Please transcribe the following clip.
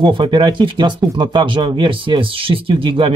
оперативки. Доступна также версия с 6 гигами.